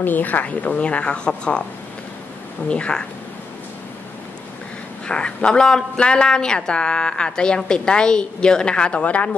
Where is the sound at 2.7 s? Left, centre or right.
Centre.